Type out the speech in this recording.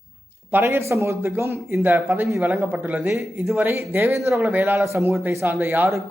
பறையர் சமூகத்துக்கும் இந்த பதவி வழங்கப்பட்டுள்ளது. இதுவரை தேவேந்திரகுல வேளாளர் சமூகத்தை சார்ந்த யாருக்கும்